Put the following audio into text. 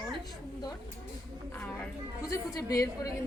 অনেক সুন্দর। আর খুঁজে খুঁজে বের করে কিন্তু।